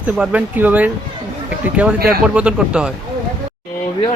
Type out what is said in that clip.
পারবেন কিভাবে একটি ক্যাপাসিটার পরিবর্তন করতে হয়। তো।